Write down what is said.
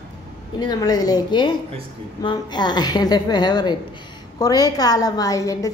ഇനി നമ്മളിതിലേക്ക് ഐസ്ക്രീം, എന്റെ ഫേവറേറ്റ്, കുറേ കാലമായി എന്റെ.